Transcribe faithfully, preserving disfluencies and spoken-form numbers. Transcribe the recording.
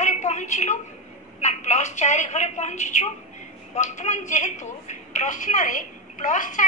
ଘରେ ପହଞ୍ଚିଲୁ ନା ପ୍ଲସ୍ ଚାରି ଘରେ ପହଞ୍ଚିଛୁ। ବର୍ତ୍ତମାନ ଯେହେତୁ ପ୍ରଶ୍ନରେ ପ୍ଲସ୍।